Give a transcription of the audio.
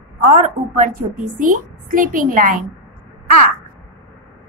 और ऊपर छोटी सी स्लीपिंग लाइन, आ।